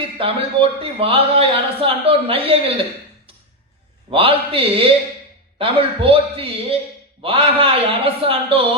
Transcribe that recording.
தமிழ் போற்றி வாகாய் அரசாண்டோர் நையவில்லை. வாழ்த்தி தமிழ் போற்றி வாகாய் அரசாண்டோர்.